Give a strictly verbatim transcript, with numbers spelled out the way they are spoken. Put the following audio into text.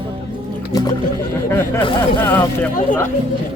เอาเปรียบผมละ